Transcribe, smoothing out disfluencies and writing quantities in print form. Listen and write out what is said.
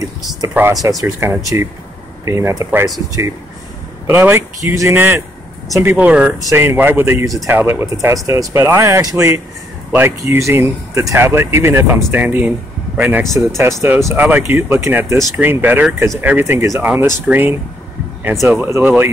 The processor is kind of cheap, being that the price is cheap. But I like using it. Some people are saying, why would they use a tablet with the Testos? But I actually like using the tablet, even if I'm standing right next to the Testos. I like looking at this screen better because everything is on the screen, and it's a little